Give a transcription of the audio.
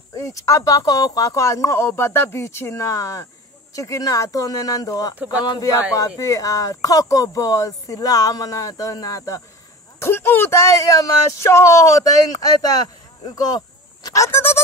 Abako kwa no obada bichi na chikina atone na ndo amambia kwa pi a coco boss la mana to na ta thum u ta ya ma sho ta eta ko.